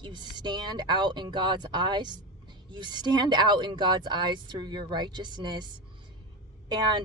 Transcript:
You stand out in God's eyes. You stand out in God's eyes through your righteousness. And